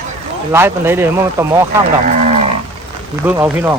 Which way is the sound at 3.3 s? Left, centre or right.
Centre.